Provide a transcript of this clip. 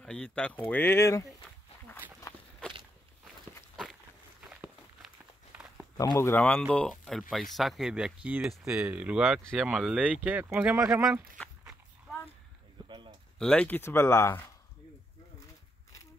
Allí está Joel. Estamos grabando el paisaje de aquí, de este lugar que se llama Lake. ¿Cómo se llama, Germán? Lake Isabella.